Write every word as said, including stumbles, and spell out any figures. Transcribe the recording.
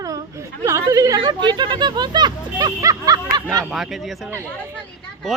শাশুড়ি এখন পিঠে বসে। না, মাকে জিজ্ঞাসা করো।